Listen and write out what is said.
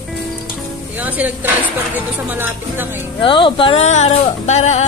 Hindi ka kasi nag-transfer dito sa malapit lang eh. Oo, para araw, para.